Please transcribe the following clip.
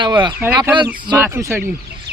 હવે આપણે માથું ચડ્યું.